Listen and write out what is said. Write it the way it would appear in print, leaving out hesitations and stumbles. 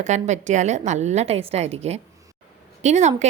ചേർക്കാൻ പറ്റിയാൽ നല്ല ടേസ്റ്റായിരിക്കും. ഇനി നമുക്ക്